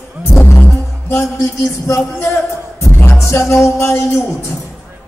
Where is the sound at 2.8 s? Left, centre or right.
Left.